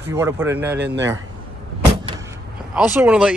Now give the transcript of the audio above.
If you want to put a net in there. I also want to let